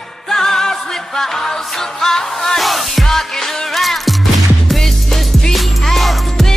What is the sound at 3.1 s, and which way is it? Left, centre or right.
Music, centre.